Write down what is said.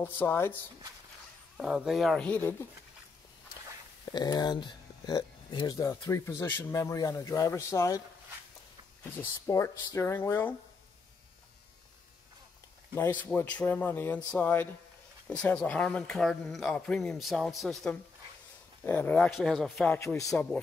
Both sides. They are heated. And here's the three-position memory on the driver's side. It's a sport steering wheel. Nice wood trim on the inside. This has a Harman Kardon premium sound system, and it actually has a factory subwoofer.